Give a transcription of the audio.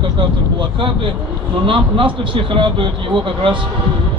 Как автор блокады, но нас-то всех радует его как раз.